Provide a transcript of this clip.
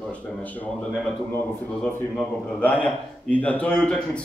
Kao što je Meševo, onda nema tu mnogo filozofije i mnogo opravdanja. I na toj utakmici.